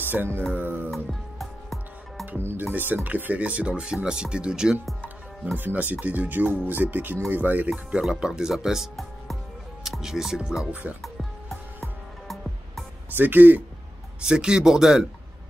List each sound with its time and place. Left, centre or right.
0.0 s speech: right
0.9 s music: centre
2.3 s speech: right; by 4.7 s centre
5.6 s speech: right
7.7 s speech: centre
10.7 s speech: right
11.0 s music: centre
13.1 s speech: right
14.2 s speech: centre